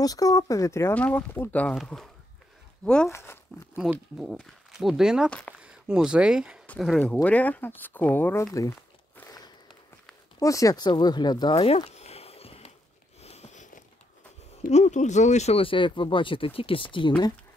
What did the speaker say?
Руського повітряного удару в будинок музей Григорія Сковороди. Ось як це виглядає. Ну, тут залишилося, як ви бачите, тільки стіни.